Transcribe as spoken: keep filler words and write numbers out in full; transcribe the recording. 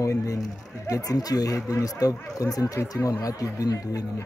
And then it gets into your head, then you stop concentrating on what you've been doing.